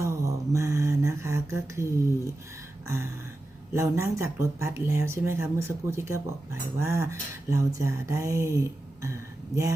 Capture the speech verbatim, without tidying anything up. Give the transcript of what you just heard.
ต่อมานะคะก็คืออาเรานั่งจากรถบัสแล้วใช่ไหมคะเมื่อสักครู่ที่แก้วบอกไปว่าเราจะได้ อ่าแยก